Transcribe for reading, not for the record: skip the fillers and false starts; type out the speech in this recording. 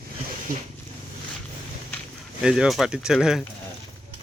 এই যে পার্টির ছেলে।